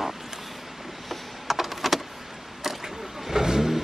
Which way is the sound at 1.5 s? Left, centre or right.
Centre.